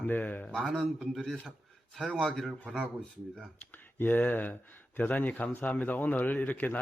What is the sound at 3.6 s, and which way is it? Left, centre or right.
A man's voice, left.